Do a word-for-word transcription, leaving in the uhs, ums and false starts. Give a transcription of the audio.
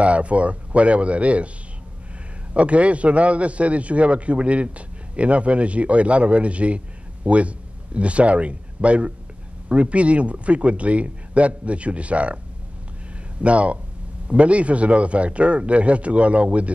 For whatever that is. Okay, so now let's say that you have accumulated enough energy or a lot of energy with desiring by re- repeating frequently that that you desire. Now, belief is another factor that has to go along with.